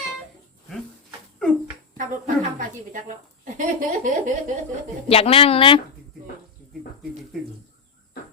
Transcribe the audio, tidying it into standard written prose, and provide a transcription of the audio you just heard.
ขับรถมาขับไปชีไปจักเนาะ อยากนั่งนะ ตึงตึงตึงตึงตึง